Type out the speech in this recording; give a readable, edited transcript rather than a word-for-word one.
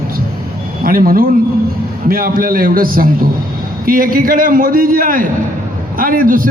आणि म्हणून मी आपल्याला एवढंच सांगतो की एकीकडे मोदीजी आहेत आणि दुसरे.